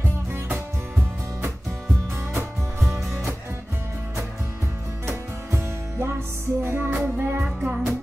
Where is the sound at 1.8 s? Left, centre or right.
Centre.